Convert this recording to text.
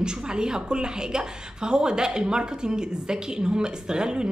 بنشوف عليها كل حاجة. فهو ده ال marketing الذكي، ان هم استغلوا.